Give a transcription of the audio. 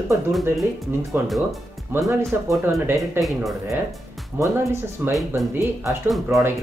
ಸ್ವಲ್ಪ ದೂರದಲ್ಲಿ ನಿಂತ್ಕೊಂಡು ಮೊನಾಲಿಸಾ ಫೋಟೋವನ್ನು ಡೈರೆಕ್ಟ್ ಆಗಿ ನೋಡಿದ್ರೆ Mona Lisa smile ಬಂದು ಅಷ್ಟೊಂದು ಬ್ರಾಡ್.